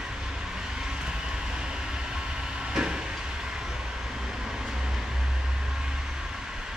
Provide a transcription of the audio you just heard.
(no speech)